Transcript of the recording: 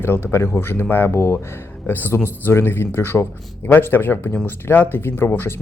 Але тепер його вже немає, бо сезон зоряних війн прийшов. Як бачите, я почав по ньому стріляти, він пробував щось.